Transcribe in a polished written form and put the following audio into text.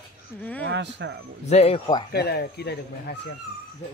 Quá xạ bụi. Dễ khỏe. Cây này khi đây được 12 cm.